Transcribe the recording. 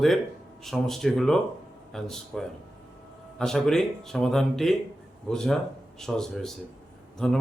সমষ্টি হলো N square. আশা করি সমাধানটি বোঝা সহজ হয়েছে। ধন্যবাদ।